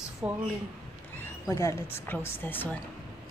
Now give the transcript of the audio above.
Falling. Oh my god, let's close this one.